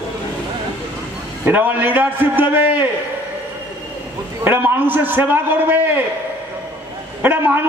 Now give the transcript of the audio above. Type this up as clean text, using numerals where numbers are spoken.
এটা আবার লিডারশিপ দেবে, এটা মানুষের সেবা করবে, এটা মানুষ।